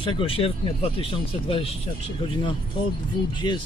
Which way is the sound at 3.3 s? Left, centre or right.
Centre.